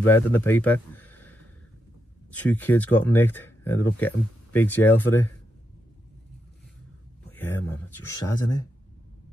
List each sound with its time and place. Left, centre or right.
0.0 s speech: centre
7.3 s speech: centre